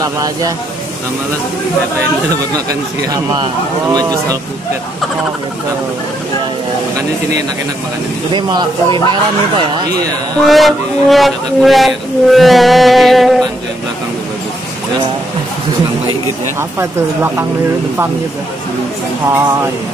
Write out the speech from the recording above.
Apa aja? Sama lah, PPN buat makan siang. Sama jus alpukat. Oh gitu. Iya. Makannya sini enak-enak makanannya. Jadi malah kulineran gitu ya? Iya, di wisata kuliner. Tapi yang depan tuh, yang belakang tuh bagus. Ya. Belakang Pak Igit ya. Apa itu belakang di depan gitu? Oh iya.